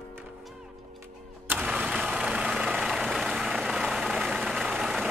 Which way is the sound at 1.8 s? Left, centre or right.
Centre.